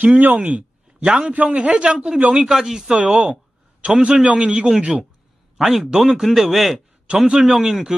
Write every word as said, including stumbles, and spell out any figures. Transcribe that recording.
김영희, 양평 해장국 명의까지 있어요. 점술명인 이공주. 아니 너는 근데 왜 점술명인 그